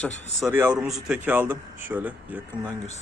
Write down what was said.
Sarı yavrumuzu teke aldım. Şöyle yakından göstereyim.